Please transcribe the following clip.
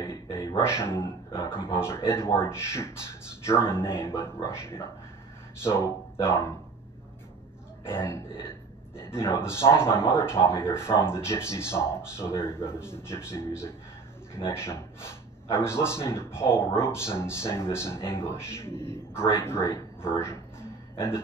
A Russian composer, Eduard Schütt. It's a German name, but Russian, you know. So, you know, the songs my mother taught me, they're from the Gypsy songs. So there you go, there's the gypsy music connection. I was listening to Paul Robeson sing this in English. Great, great version. And the